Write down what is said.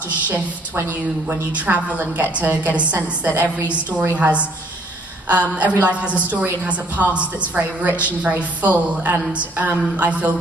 To shift when you travel and get to get a sense that every story has, every life has a story and has a past that's very rich and very full. And I feel